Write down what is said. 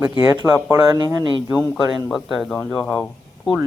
બાકી હેઠલા પડાની હે ને એ ઝૂમ કરીને બતાવી દઉં. જો હાવ ફૂલ.